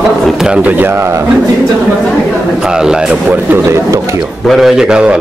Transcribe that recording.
Entrando ya al aeropuerto de Tokio. Bueno, he llegado al